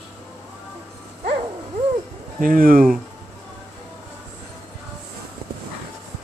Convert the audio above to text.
No.